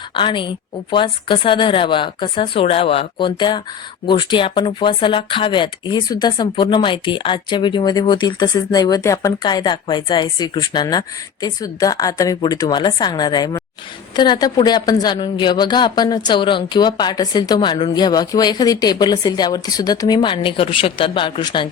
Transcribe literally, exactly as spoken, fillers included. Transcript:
आणि उपवास कसा धरावा, कसा सोडावा, कोणत्या गोष्टी आपण उपवासाला खाव्यात, हे सुद्धा संपूर्ण माहिती आजच्या व्हिडिओमध्ये होतील. तसेच नैवेद्य आपण काय दाखवायचं आहे श्रीकृष्णांना, ते सुद्धा आता मी पुढे तुम्हाला सांगणार आहे. तर आता पुढे आपण जाणून घेऊया. बघा, आपण चौरंग किंवा पाट असेल तो मांडून घ्यावा किंवा एखादी टेबल असेल त्यावरती सुद्धा तुम्ही मांडणी करू शकतात बाळकृष्णांची.